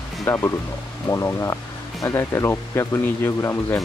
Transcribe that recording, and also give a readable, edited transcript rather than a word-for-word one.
ダブルのものがだいたい 620g 前。